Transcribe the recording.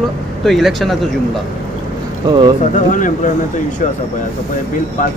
तो इलेक्शनाचो जुमला. सद्या अनएम्प्लॉयमेंटचो इश्यू आसा पळय, सपोज बील pass.